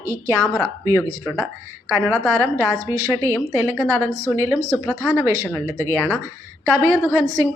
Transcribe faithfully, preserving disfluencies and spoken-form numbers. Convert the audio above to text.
ഈ ക്യാമറ ഉപയോഗിച്ചിട്ടുണ്ട്. കന്നഡ താരം രാജ് ബി ഷെട്ടിയും തെലുങ്ക് നടൻ സുനിലും സുപ്രധാന വേഷങ്ങളിലെത്തുകയാണ്. കബീർ ദുഹൻ സിംഗ്.